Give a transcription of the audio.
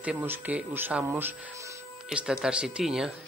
Temos que usamos esta tarxetiña.